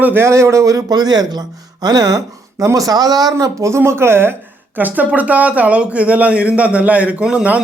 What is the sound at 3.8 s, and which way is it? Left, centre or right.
Speech, right.